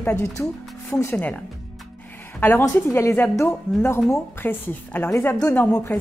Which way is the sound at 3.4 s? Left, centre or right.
Left.